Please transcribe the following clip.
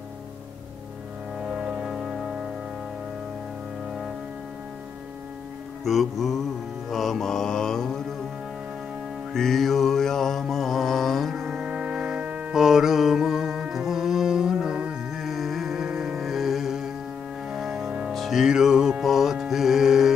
প্রভু আমার প্রিয় আমার পরম ধন হে, চিরপথে।